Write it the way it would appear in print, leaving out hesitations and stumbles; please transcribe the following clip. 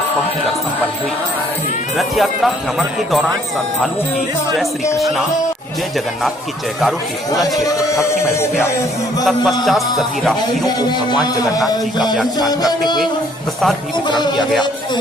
पहुंचकर संपन्न हुई। रथ यात्रा भ्रमण के दौरान श्रद्धालुओं के जय श्री कृष्णा, जय जगन्नाथ के जयकारों से पूरा क्षेत्र भक्तिमय हो गया। तत्पश्चात सभी राहगीरों को भगवान जगन्नाथ जी का व्याख्यान करते हुए प्रसाद भी वितरण किया गया।